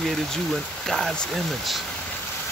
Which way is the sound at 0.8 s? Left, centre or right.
Centre.